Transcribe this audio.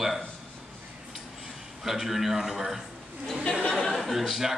Glad you're in your underwear. You're exactly.